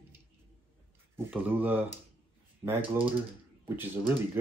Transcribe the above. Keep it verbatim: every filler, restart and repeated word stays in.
Uplula mag loader, which is a really good.